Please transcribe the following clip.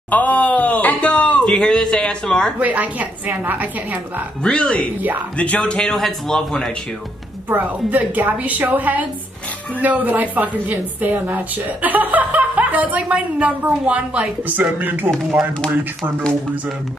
Oh! Echo! Do you hear this ASMR? Wait, I can't stand that. I can't handle that. Really? Yeah. The Joe Tato heads love when I chew. Bro, the Gabby Show heads know that I fucking can't stand that shit. That's like my number one, like... Send me into a blind rage for no reason.